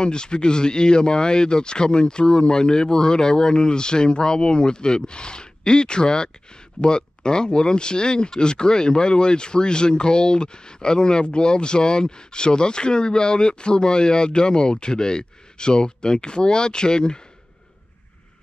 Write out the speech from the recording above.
Just because of the EMI that's coming through in my neighborhood. I run into the same problem with the E-Trac, but what I'm seeing is great. And by the way, it's freezing cold. I don't have gloves on, so that's going to be about it for my demo today. So thank you for watching.